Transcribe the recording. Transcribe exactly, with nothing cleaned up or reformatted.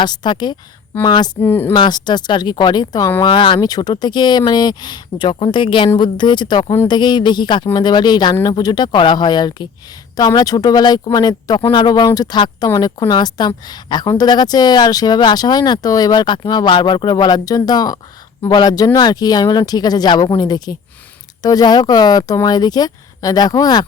থাকে, মাছ মাছ টাছ আর কি করে। তো আমার আমি ছোটো থেকে মানে যখন থেকে জ্ঞান বুদ্ধি হয়েছে তখন থেকেই দেখি কাকিমাদের বাড়ি এই রান্না পুজোটা করা হয় আর কি। তো আমরা ছোটোবেলায় মানে তখন আরও বরঞ্চ থাকতাম, অনেকক্ষণ আসতাম। এখন তো দেখাচ্ছে আর সেভাবে আসা হয় না। তো এবার কাকিমা বারবার করে বলার জন্য বলার জন্য আর কি আমি বললাম ঠিক আছে যাবো খুনি দেখি। তো যাই হোক, তোমার এদিকে দেখো।